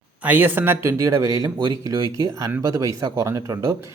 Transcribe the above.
ISNR 20യുടെ വിലയിലും ഒരു കിലോയ്ക്ക് 50 പൈസ കുറഞ്ഞിട്ടുണ്ട്.